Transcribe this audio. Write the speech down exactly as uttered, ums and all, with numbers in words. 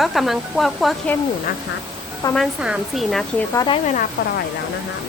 ก็กำลังคั่วคั่วเข้มอยู่นะคะ ประมาณ สามถึงสี่ นาทีก็ได้เวลาปล่อยแล้วนะคะ